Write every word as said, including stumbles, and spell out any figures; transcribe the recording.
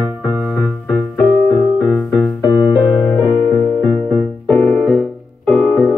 (no speech)